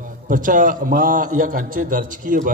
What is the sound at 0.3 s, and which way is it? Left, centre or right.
A man's voice, right.